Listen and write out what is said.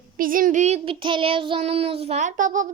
Bizim büyük bir televizyonumuz var. Baba.